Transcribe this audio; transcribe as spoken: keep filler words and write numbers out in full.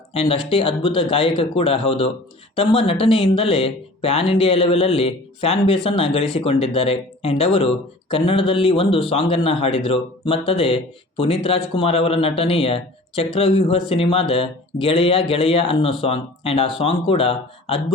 And ಅಷ್ಟೇ ಅದ್ಭುತ ಗಾಯಕ ಕೂಡ ಹೌದು. ತಮ್ಮ ನಟನೆಯಿಂದಲೇ ಪ್ಯಾನ್ ಇಂಡಿಯಾ ಲೆವೆಲಲ್ಲಿ ಫ್ಯಾನ್ ಬೇಸನ್ನು ಗಳಿಸಿಕೊಂಡಿದ್ದಾರೆ. ಆ್ಯಂಡ್ ಅವರು ಕನ್ನಡದಲ್ಲಿ ಒಂದು ಸಾಂಗನ್ನು ಹಾಡಿದರು, ಮತ್ತದೇ ಪುನೀತ್ ರಾಜ್ಕುಮಾರ್ ಅವರ ನಟನೆಯ ಚಕ್ರವ್ಯೂಹ ಸಿನಿಮಾದ ಗೆಳೆಯ ಗೆಳೆಯ ಅನ್ನೋ ಸಾಂಗ್. ಆ್ಯಂಡ್ ಆ ಸಾಂಗ್ ಕೂಡ ಅದ್ಭುತ.